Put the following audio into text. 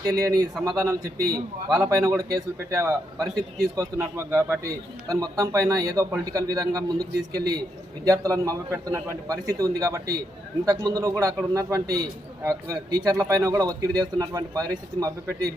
తెలియని సమాధానాలు చెప్పి వాళ్ళపైన కూడా కేసులు పెట్టే పరిస్థితి తీసుకొస్తున్నట్టు కాబట్టి తను మొత్తం పైన ఏదో పొలిటికల్ విధంగా ముందుకు తీసుకెళ్లి విద్యార్థులను మభ్యపెడుతున్నటువంటి పరిస్థితి ఉంది. కాబట్టి ఇంతకు ముందులో కూడా అక్కడ ఉన్నటువంటి టీచర్ల పైన కూడా ఒత్తిడి చేస్తున్నటువంటి పరిస్థితి మభ్యపెట్టి.